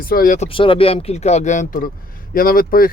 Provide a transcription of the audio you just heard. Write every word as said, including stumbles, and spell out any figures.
Słuchaj, ja to przerabiałem kilka agentur. Ja nawet pojechałem.